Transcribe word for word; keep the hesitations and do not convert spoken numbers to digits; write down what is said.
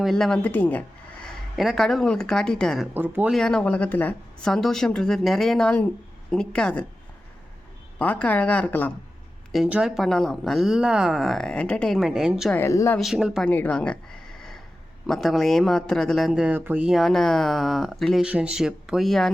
வெளில வந்துட்டீங்க. ஏன்னா கடவுள் உங்களுக்கு காட்டிட்டாரு, ஒரு போலியான உலகத்தில் சந்தோஷன்றது நிறைய நாள் நிற்காது. பார்க்க அழகாக இருக்கலாம், என்ஜாய் பண்ணலாம், நல்லா என்டர்டெயின்மெண்ட், என்ஜாய் எல்லா விஷயங்களும் பண்ணிடுவாங்க. மற்றவங்களை ஏமாத்துறதுலேருந்து பொய்யான ரிலேஷன்ஷிப், பொய்யான.